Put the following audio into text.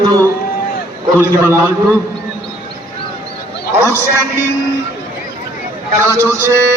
Goalkeeper লালটু। Outstanding খেলা চলছে।